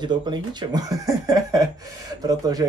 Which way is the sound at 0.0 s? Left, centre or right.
Centre.